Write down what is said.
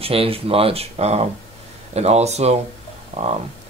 Changed much. And also,